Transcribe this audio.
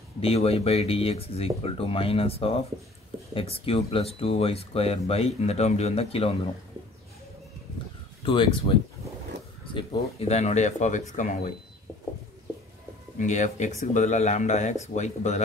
Dy by dx is equal to minus of x cube plus 2y square by, இந்த term இப்படி வந்தால் கீழே வந்துடும், 2xy. So இப்போது இதான் என்னுடைய f of x comma y. இங்கே எஃப் எக்ஸுக்கு பதிலாக லேம்டா எக்ஸ், ஒய்க்கு பதிலாக.